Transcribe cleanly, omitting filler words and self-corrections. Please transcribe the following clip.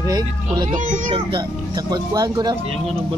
Okay, kula kakuan ko na.